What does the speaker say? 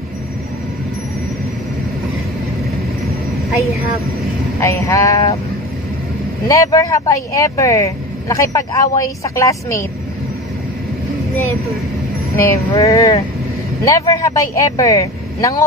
I have. I have. Never have I ever nakipag-away sa classmate. Never. Never. Never have I ever.